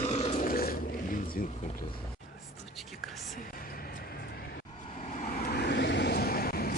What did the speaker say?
Бензин кончился. Листочки красиві.